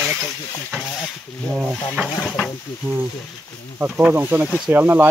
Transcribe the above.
A kho zong chuan a kisel na lai.